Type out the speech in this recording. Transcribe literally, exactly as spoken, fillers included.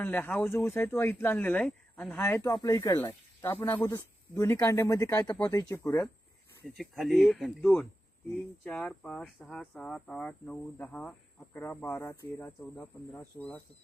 आणलाय. हा जो ऊस आहे तो इथला आणलेला आहे आणि हा आहे तो आपला इकडला आहे. तर आपण अगोदर दोन्ही कांड्यामध्ये काय तफावत आहे चेक करूयात. त्याची खाली एक, दोन, तीन, चार, पाच, सहा, सात, आठ, नऊ, दहा, अकरा, बारा, तेरा, चौदा, पंधरा, सोळा, सतरा.